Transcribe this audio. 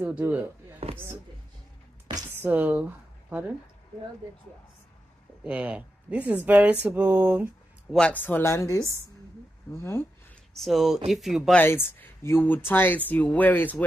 Still do it. Yeah, So, pardon? Real Dutch wax. Yeah, this is veritable wax Hollandis. So if you buy it, you would tie it, you wear it.